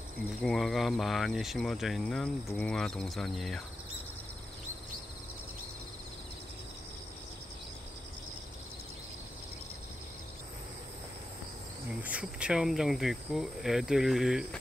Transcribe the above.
무궁화가 많이 심어져 있는 무궁화 동산이에요. 숲 체험장도 있고 애들.